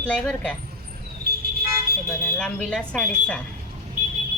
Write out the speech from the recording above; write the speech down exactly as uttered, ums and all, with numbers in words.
घेतलाय बरं का. हे बघा, लांबीला साडेसहा.